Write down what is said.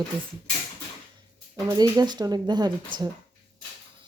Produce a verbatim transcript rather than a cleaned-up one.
আমার এই গাছটা অনেক দেখার ইচ্ছা।